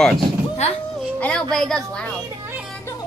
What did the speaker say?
Watch. Huh? I know, but it goes loud.